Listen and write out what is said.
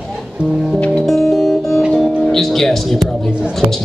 Just guess, and you're probably close.